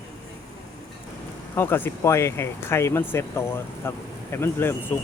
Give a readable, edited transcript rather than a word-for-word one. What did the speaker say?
เฮาก็สิปล่อยให้ไข่มันเซ็ตโตครับ ให้มันเริ่มสุก